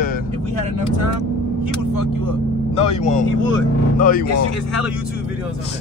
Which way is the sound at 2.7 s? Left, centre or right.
Centre.